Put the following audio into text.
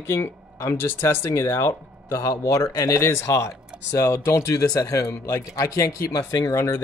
I'm just testing it out, the hot water, and it is hot. So don't do this at home. Like, I can't keep my finger under